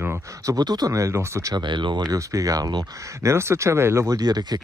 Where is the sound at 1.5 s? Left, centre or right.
Right.